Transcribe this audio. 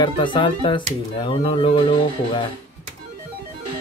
Cartas altas y le da uno luego luego jugar.